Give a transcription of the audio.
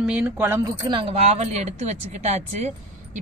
மீன் குழம்புக்கு நாங்கள் வாவல் எடுத்து வச்சுக்கிட்டாச்சு.